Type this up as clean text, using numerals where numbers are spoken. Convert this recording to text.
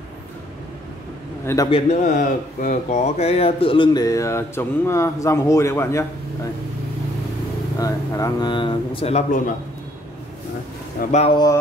Đặc biệt nữa là có cái tựa lưng để chống ra mồ hôi đấy các bạn nhé. Đây. Đây, Hải Đăng cũng sẽ lắp luôn vào. Đấy. Bao.